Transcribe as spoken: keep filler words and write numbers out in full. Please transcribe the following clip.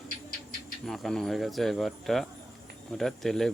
মাখানো হয়ে গেছে, এবারটা ওটা তেলে।